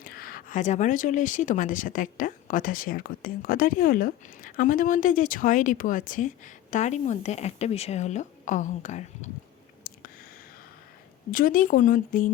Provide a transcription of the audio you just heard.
আজ আবারও চলে এসেছি তোমাদের সাথে একটা কথা শেয়ার করতে। কথাটি হলো, আমাদের মধ্যে যে ছয় রিপু আছে তারই মধ্যে একটা বিষয় হলো অহংকার। যদি কোনো দিন